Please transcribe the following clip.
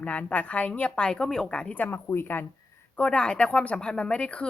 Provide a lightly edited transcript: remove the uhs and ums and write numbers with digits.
นั้น แต่ใครเงียบไปก็มีโอกาสที่จะมาคุยกันก็ได้ แต่ความสัมพันธ์มันไม่ได้คืบ